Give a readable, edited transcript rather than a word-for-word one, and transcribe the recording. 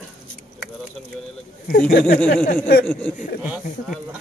Russian घेवन येयला कितें?